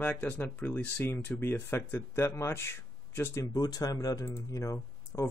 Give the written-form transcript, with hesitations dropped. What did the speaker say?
Mac does not really seem to be affected that much, just in boot time, not in, you know,